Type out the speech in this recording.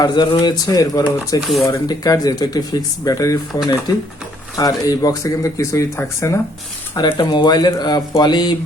Charger রয়েছে, এরপরে হচ্ছে একটি ওয়ারেন্টি কার্ড, যেহেতু একটি ফিক্স ব্যাটারির ফোন এটি। আর এই বক্সে কিন্তু কিছুই থাকছে না। আর একটা মোবাইলের পলি।